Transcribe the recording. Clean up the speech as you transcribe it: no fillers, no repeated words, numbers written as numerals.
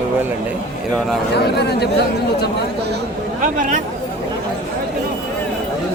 వేలు అండి, 24,000.